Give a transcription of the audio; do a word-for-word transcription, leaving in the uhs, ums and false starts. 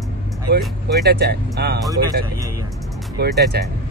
कोयटा चाय. हाँ, Quetta. Yeah, yeah. Quetta चाय.